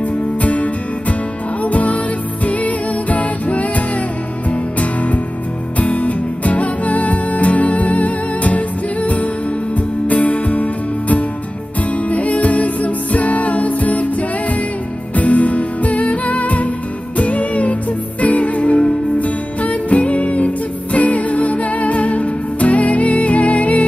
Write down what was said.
I wanna feel that way. Lovers do. They lose themselves a day, and I need to feel that way.